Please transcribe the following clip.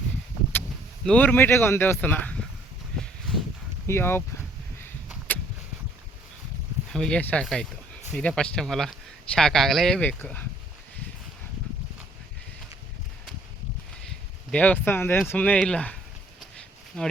100 ಮೀಟ್ರಿಗೆ ಒಂದು ದೇವಸ್ಥಾನ. ಯಾವ ನಮಗೆ ಶಾಕಾಯಿತು. ಇದೇ ಫಸ್ಟ್ ಟೈಮ್ ಅಲ್ಲ, ಶಾಕ್ ಆಗಲೇಬೇಕು. ದೇವಸ್ಥಾನದೇನು ಸುಮ್ಮನೆ ಇಲ್ಲ. ನೋಡಿ.